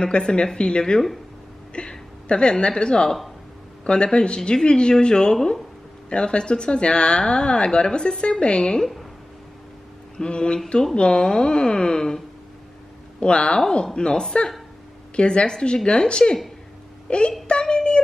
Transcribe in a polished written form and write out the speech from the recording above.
Com essa minha filha, viu? Tá vendo, né, pessoal? Quando é pra gente dividir o jogo, ela faz tudo sozinha. Ah, agora você saiu bem, hein? Muito bom! Uau! Nossa! Que exército gigante! Eita, menina!